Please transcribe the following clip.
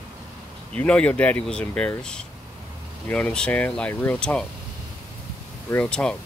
You know your daddy was embarrassed. You know what I'm saying? Like, real talk. Real talk.